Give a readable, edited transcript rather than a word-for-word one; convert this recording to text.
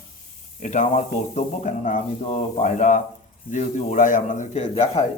এটা আমার কর্তব্য, কেননা আমি তো পায়রা যেহেতু ওড়াই আপনাদেরকে দেখাই।